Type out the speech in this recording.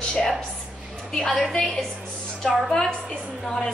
Chips. The other thing is Starbucks is not as